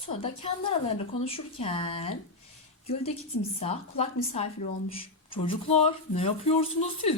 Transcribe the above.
Sonra da kendi aralarında konuşurken göldeki timsah kulak misafiri olmuş. Çocuklar, ne yapıyorsunuz siz?